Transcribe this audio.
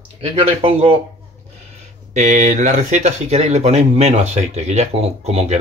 Yo le pongo la receta, si queréis le ponéis menos aceite, que ya es como queráis.